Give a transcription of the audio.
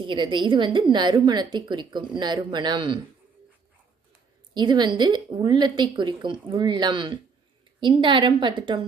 இது வந்து நறுமணத்தை குறிக்கும், நறுமணம். இது வந்து உள்ளத்தை குறிக்கும், உள்ளம். இந்த அறம் பார்த்துட்டோம்.